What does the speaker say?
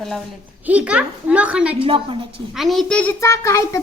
लावलेत. ही का लोखंडाची. लोखंडाची. आणि त्याचे चाक आहेत.